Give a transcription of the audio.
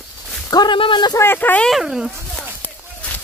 Corre, mamá, no se vaya a caer.